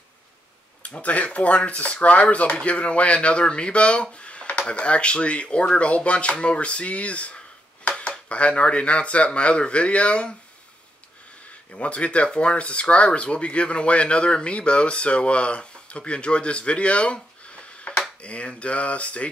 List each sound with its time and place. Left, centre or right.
0.8 s speech: left
11.7 s speech: left